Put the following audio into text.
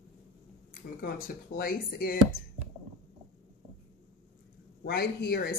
I'm going to place it right here as